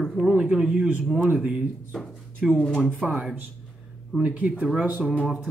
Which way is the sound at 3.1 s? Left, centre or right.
Centre.